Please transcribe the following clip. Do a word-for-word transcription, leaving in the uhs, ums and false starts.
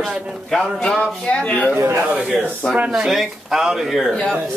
Countertops? Yeah. Get out of here. Sink out of here. Yep.